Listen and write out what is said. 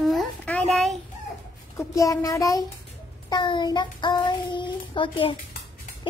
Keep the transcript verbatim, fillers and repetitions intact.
Ừ, ai đây? Cục vàng nào đây? Trời đất ơi, coi kìa.